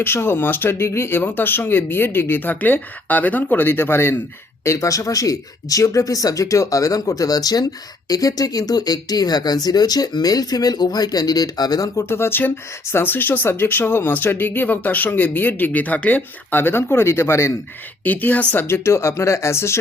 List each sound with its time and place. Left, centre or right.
0.0 s speech: left
4.6 s speech: left
12.0 s speech: left
18.0 s speech: left